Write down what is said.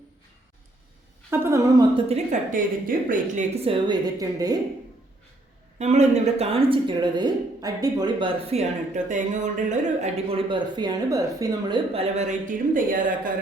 അപ്പോൾ നമ്മൾ മൊത്തത്തിൽ കട്ട് ചെയ്തിട്ട് പ്ലേറ്റിലേക്ക് സെർവ് ചെയ്തിട്ടുണ്ട്. നമ്മൾ ഇന്നിവിടെ കാണിച്ചിട്ടുള്ളത് അടിപൊളി ബർഫിയാണ് കേട്ടോ. തേങ്ങ കൊണ്ടുള്ള ഒരു അടിപൊളി ബർഫിയാണ്. ബർഫി നമ്മൾ പല വെറൈറ്റിയിലും തയ്യാറാക്കാറുണ്ട്.